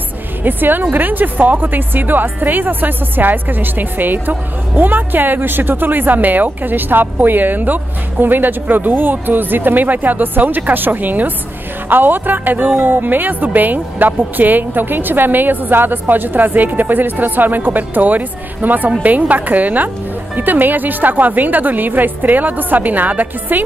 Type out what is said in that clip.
Esse ano, um grande foco tem sido as três ações sociais que a gente tem feito. Uma que é o Instituto Luísa Mell, que a gente está apoiando com venda de produtos e também vai ter adoção de cachorrinhos. A outra é do Meias do Bem, da Puquê. Então quem tiver meias usadas pode trazer, que depois eles transformam em cobertores, numa ação bem bacana. E também a gente está com a venda do livro A Estrela do Sabe Nada, que